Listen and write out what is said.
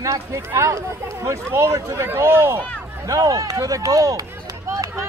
Not kick out. Push forward to the goal. No, to the goal.